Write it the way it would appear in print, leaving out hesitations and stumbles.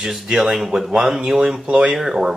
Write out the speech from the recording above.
Just dealing with one new employer or